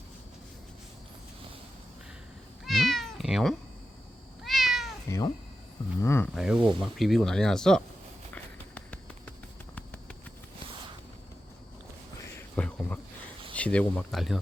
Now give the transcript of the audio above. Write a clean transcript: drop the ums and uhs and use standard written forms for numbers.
응? 에용? 에용? 아이고, 막 비비고 난리 났어. 아이고, 막 치대고 막 난리 났.